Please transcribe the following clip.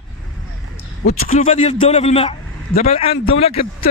والتكلفه ديال الدولة في الماء. دابا الآن الدولة.